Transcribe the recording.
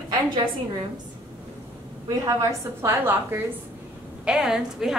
And dressing rooms. We have our supply lockers, and we